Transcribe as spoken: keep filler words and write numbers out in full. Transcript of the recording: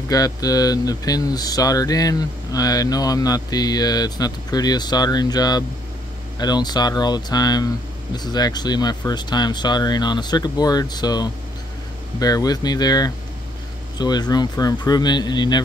Got the, the pins soldered in. I know I'm not the uh, it's not the prettiest soldering job. I don't solder all the time. This is actually my first time soldering on a circuit board, so bear with me there. There's always room for improvement, and you never